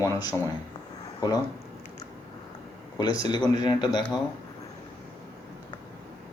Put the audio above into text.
ঘুমানোর সময়। খোলো, খুলে সিলিকন রিটেনারটা দেখাও।